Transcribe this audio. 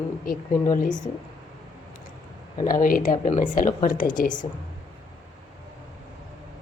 એક ભીંડો લઈશું અને આવી રીતે આપણે મસાલો ભરતા જઈશું.